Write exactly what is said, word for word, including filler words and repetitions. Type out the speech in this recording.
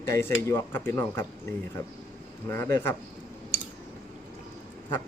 ไก่ใส่หยวกครับพี่น้องครับนี่ครับ มาเด้อครับ ผัก